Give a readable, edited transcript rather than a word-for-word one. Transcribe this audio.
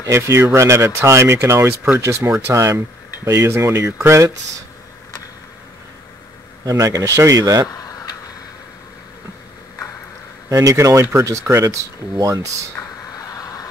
If you run out of time, you can always purchase more time by using one of your credits. I'm not going to show you that. And you can only purchase credits once.